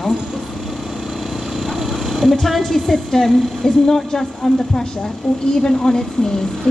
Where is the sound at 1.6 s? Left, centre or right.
Centre.